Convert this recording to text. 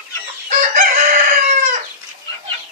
(no speech)